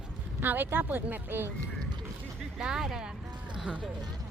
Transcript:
เอาเอ็กก้าเปิด map เอง ได้ได้ได้